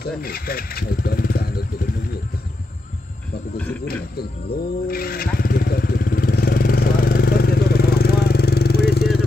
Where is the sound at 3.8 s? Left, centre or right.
Left.